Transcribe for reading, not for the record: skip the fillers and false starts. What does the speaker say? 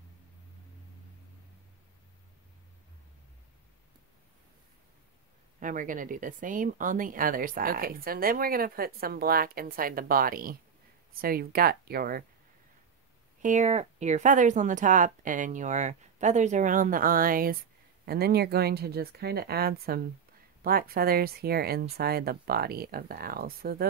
And we're going to do the same on the other side. Okay, so then we're going to put some black inside the body. So you've got your hair, your feathers on the top, and your feathers around the eyes. And then you're going to just kind of add some black feathers here inside the body of the owl. So